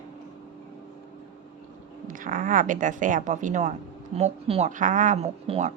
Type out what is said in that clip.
ค่ะ เป็นตาแซ่บบ่พี่น้อง หมกฮวกค่ะ หมกฮวก